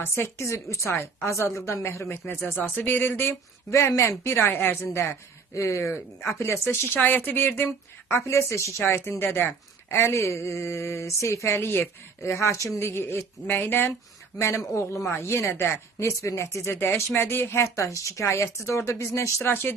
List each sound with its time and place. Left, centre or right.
0.0 s speech: left
2.6 s speech: left
3.7 s speech: left
8.0 s speech: left
17.2 s speech: left